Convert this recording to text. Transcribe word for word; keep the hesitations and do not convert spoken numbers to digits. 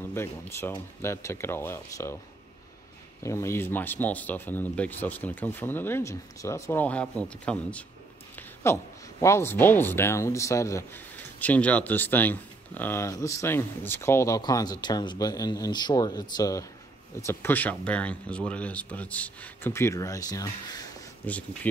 The big one, so that took it all out. So I think I'm gonna use my small stuff, and then the big stuff's gonna come from another engine. So that's what all happened with the Cummins. Well, while this Volvo's down, we decided to change out this thing. Uh, this thing is called all kinds of terms, but in, in short, it's a it's a push-out bearing is what it is, but it's computerized, you know. There's a computer.